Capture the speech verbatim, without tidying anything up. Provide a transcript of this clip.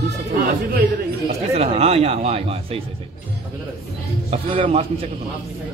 असली सर, हाँ, यहाँ वहाँ वहाँ सही सही सही। असली जरा मास्क नीचे कर।